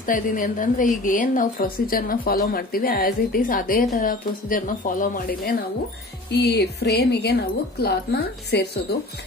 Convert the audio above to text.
ಇದ್ದೀನಿ ಅಂತಂದ್ರೆ ಈಗ ಏನ್ ನಾವು ಪ್ರೊಸೀಜರ್ ನ ಫಾಲೋ ಮಾಡ್ತೀವಿ as it is ಅದೇ ತರ ಪ್ರೊಸೀಜರ್ ನ ಫಾಲೋ ಮಾಡಿನೇ ನಾವು ಈ ಫ್ರೇಮಿಗೆ ನಾವು ಕ್ಲಾತ್ ನ ಸೇರ್ಸೋದು.